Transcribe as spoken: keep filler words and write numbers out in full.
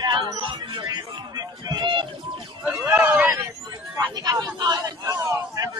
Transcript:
I think I just saw it.